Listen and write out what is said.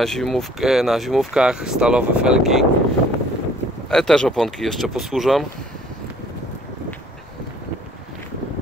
Na zimówkach, stalowe felgi. Też oponki jeszcze posłużą.